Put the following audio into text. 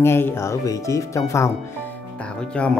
Ngay ở vị trí trong phòng, tạo cho.